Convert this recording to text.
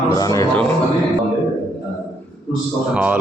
Granite hall.